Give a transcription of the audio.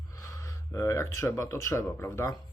Jak trzeba, to trzeba, prawda?